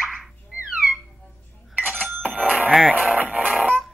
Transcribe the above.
Alright.